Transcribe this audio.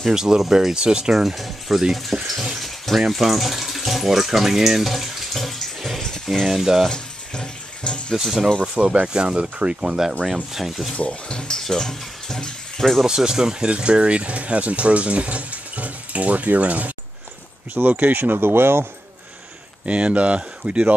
Here's a little buried cistern for the ram pump, water coming in, and this is an overflow back down to the creek when that ram tank is full. So great little system. It is buried, hasn't frozen, will work year round. Here's the location of the well, and we did all